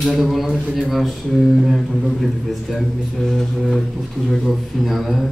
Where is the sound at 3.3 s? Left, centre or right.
Centre.